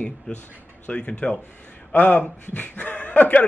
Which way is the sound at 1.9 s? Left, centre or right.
Left.